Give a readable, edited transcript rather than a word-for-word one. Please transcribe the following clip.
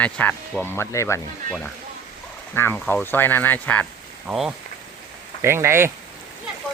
ชาติท่วมหมดเลยบัดนี้พุ่นน่ะ น้ำเข้าซอยนานาชาติเอา เป็นไง